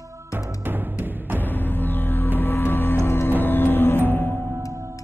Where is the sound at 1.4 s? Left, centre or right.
Left.